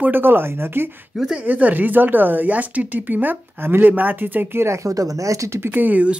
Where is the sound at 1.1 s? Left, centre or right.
Centre.